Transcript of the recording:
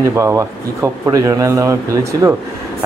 যে বাবা কী খপ্পরে জয়নাল নামে ফেলেছিল।